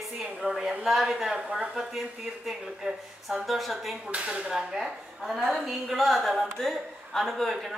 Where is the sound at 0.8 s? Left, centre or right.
Centre.